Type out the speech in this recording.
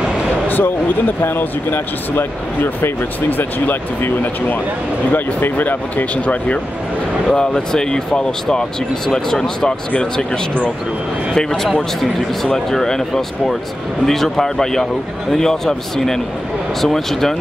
So within the panels, you can actually select your favorites, things that you like to view and that you want. You've got your favorite applications right here. Let's say you follow stocks, you can select certain stocks to get a ticker scroll through. Favorite sports teams, you can select your NFL sports. And these are powered by Yahoo. And then you also have a CNN one. So once you're done,